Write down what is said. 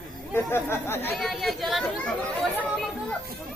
Ayo, ayo, jalan dulu, bosan dulu.